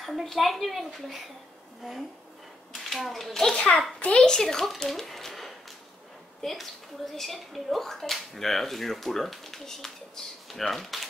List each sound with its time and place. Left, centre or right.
0.0 s speech: centre
2.9 s speech: centre
3.5 s a child's voice: left; by 11.1 s centre